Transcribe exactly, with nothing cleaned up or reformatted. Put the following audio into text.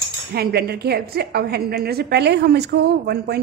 Hand blender की help से। अब हैंड ब्लेंडर से पहले हम इसको वन पॉइंट।